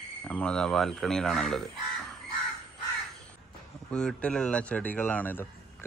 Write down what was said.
നമ്മളതാ ബാൽക്കണിയിലാണുള്ളത്. വീട്ടിലുള്ള ചെടികളാണ് ഇതൊക്കെ.